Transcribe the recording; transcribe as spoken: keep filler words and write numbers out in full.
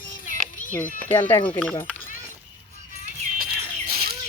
হুম, তেলটা এখন কিনিবা।